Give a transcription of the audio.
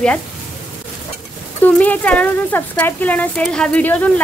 तुम्ही हे चॅनल अजून सबस्क्राईब केलं नसेल, हा व्हिडिओ अजून.